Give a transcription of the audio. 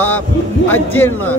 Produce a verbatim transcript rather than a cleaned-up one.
А отдельно.